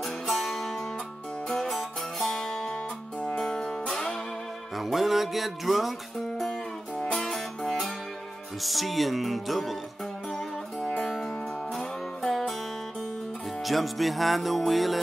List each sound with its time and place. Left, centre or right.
0.0 s music: centre
4.7 s music: centre
8.6 s speech: centre
11.0 s music: centre
13.7 s speech: centre